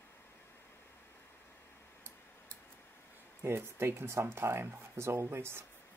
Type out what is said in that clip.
Yeah, it's taking some time, as always.